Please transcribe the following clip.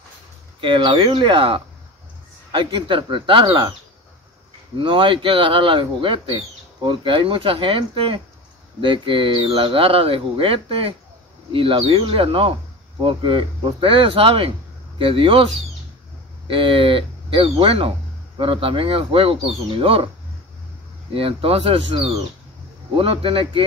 Que la Biblia hay que interpretarla, no hay que agarrarla de juguete, porque hay mucha gente de que la agarra de juguete y la Biblia no, porque ustedes saben que Dios es bueno, pero también es fuego consumidor. Y entonces uno tiene que